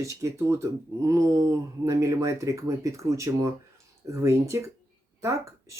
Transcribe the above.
Тут, ну, на міліметрик ми підкручимо гвинтик так,